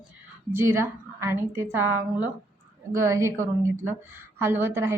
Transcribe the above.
जिरा आणि ते चांगलं हे करून घेतलं, हलवत राहिलं.